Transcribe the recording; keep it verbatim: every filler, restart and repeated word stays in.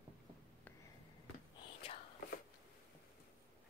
Angel.